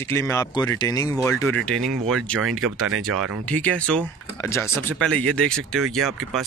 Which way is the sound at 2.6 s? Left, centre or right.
Right.